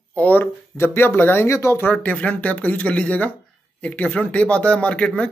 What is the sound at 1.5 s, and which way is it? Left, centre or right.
Speech, left.